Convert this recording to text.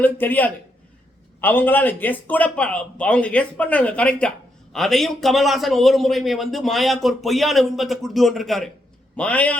தெரியாது. அவங்களால கெஸ் கூட அவங்க கெஸ் பண்ணாங்க கரெக்டா. அதையும் கமல்ஹாசன் ஒவ்வொரு முறையுமே வந்து மாயாக்கு ஒரு பொய்யான பிம்பத்தை கொடுத்து கொண்டிருக்காரு. மாயா.